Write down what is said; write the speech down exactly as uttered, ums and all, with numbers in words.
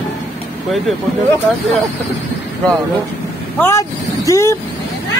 Pwede, pag nasa taas yan. Gago. Ah, jeep!